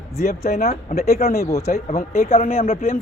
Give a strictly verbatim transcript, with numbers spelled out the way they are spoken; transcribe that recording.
GF চাই না, আমরা এই কারণেই বউ চাই এবং এই কারণেই আমরা প্রেম।